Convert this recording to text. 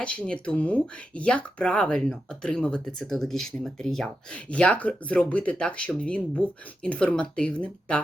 Тому, як правильно отримувати цитологічний матеріал, як зробити так, щоб він був інформативним та